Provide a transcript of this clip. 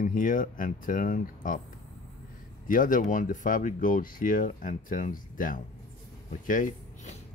In here and turns up. The other one, the fabric goes here and turns down. Okay?